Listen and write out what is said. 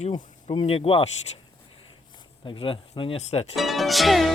Tu mnie głaszcze. Także no niestety.